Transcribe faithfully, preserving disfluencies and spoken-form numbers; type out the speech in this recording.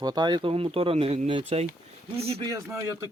Хватає того мотора, не, не цей. Ну, ніби я знаю, я так.